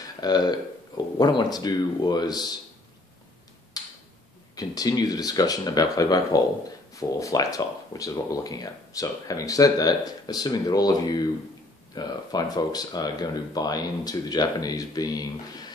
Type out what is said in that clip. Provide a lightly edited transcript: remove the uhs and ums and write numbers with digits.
What I wanted to do was continue the discussion about play-by-pole for Flattop, which is what we're looking at. So, having said that, assuming that all of you fine folks are going to buy into the Japanese being